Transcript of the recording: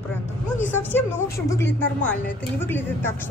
Брендах. Ну, не совсем, но, в общем, выглядит нормально. Это не выглядит так, что